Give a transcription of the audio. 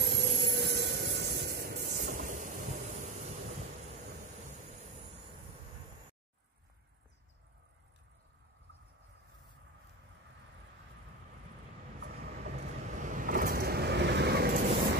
(no speech)